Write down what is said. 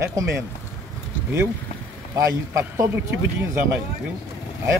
Recomendo, viu? Para todo tipo de exame aí, viu? Aí é.